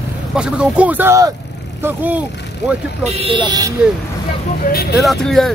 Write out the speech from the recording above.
Paske mete yon konze tankou yon ekip lòt elatriye. Elatriye.